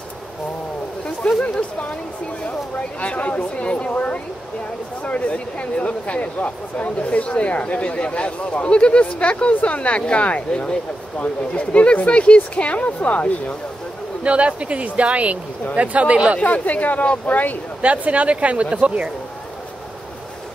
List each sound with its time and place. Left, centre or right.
1.2 s speech: centre
3.0 s speech: left
14.2 s speech: right
16.4 s speech: left
17.8 s speech: right